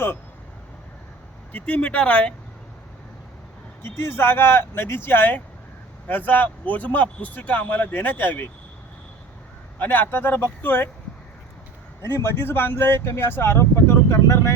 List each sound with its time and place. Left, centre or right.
1.5 s speech: centre
3.8 s speech: left
9.7 s speech: left
12.0 s speech: left